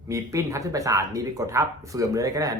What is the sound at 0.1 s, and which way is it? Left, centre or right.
Speech, centre.